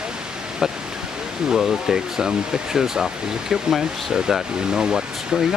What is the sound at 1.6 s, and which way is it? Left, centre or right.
Speech, centre.